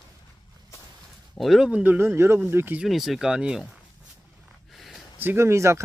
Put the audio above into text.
여러분들은 여러분들 기준이 있을 거 아니에요. 지금 이